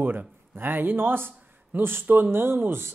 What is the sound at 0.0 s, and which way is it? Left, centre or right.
A man's voice, right.